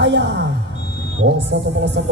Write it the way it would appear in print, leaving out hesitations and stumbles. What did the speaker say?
Ayah. Satu bola.